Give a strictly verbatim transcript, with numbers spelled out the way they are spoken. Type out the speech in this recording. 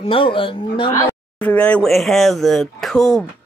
No, uh, no. Everybody, we have the cool.